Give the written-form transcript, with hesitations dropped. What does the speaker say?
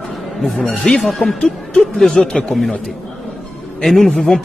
Nous voulons vivre comme toutes les autres communautés. Et nous ne vivons